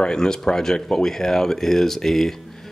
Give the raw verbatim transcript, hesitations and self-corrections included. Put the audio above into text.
All right, in this project, what we have is a